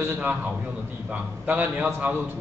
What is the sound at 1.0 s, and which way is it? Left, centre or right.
Speech, centre.